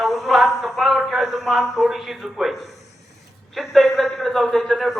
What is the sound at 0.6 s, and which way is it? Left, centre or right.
A man's voice, centre.